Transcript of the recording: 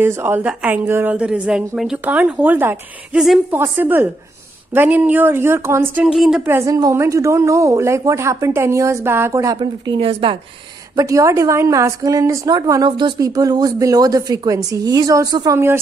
All the anger, all the resentment, you can't hold that. It is impossible. When you're constantly in the present moment, you don't know like what happened 10 years back, what happened 15 years back. But your divine masculine is not one of those people who is below the frequency. He is also from your